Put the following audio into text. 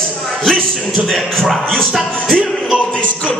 Listen to their cry. You start hearing all these good